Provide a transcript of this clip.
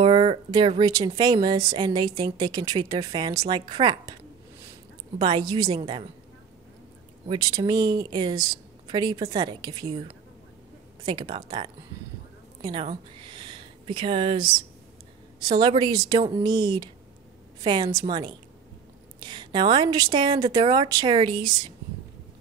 They're rich and famous and they think they can treat their fans like crap by using them, which to me is pretty pathetic if you think about that, because celebrities don't need fans' money. Now, I understand that there are charities.